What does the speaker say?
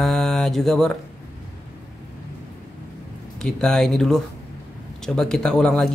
Juga, Bor. Kita ini dulu. Coba kita ulang lagi.